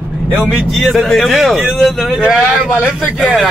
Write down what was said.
Eu medi essa, Você mediu? Eu medi essa noite. É, eu falei pra você que era.